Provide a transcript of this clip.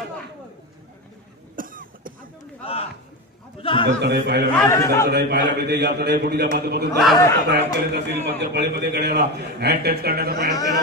सुंदर चढाई पाहायला मिळते, सुंदर चढाई पाहायला मिळते. या चढाई फुटीच्या माध्यमातून जबरदस्त प्रयास केले जातील. मध्य फळीमध्ये गड्याला हँड टच करण्याचा प्रयास केला.